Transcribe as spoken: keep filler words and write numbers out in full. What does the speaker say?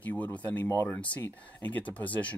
You would with any modern seat and get the position.